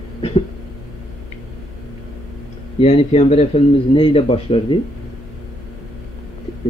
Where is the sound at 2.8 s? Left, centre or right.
Left.